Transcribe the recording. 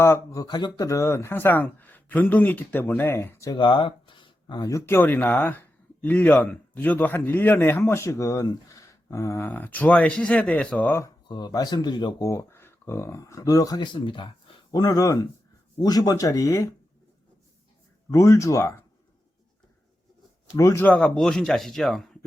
그 가격들은 항상 변동이 있기 때문에 제가 6개월이나 1년, 늦어도 한 1년에 한 번씩은 주화의 시세에 대해서 말씀드리려고 노력하겠습니다. 오늘은 50원짜리 롤주화. 롤주화가 무엇인지 아시죠?